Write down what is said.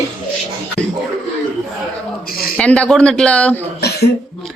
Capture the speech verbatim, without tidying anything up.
എന്താ കൊടുന്നിട്ടുള്ളത്?